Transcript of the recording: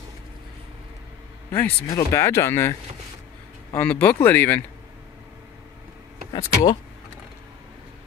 Nice metal badge on the booklet even. That's cool.